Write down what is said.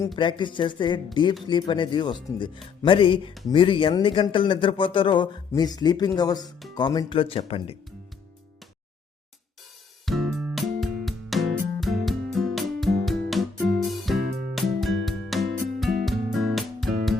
Practice చేస్తే deep sleep అనేది వస్తుంది. మరి మీరు ఎన్ని గంటలు నిద్రపోతారో మీ స్లీపింగ్ అవర్స్ కామెంట్లో చెప్పండి.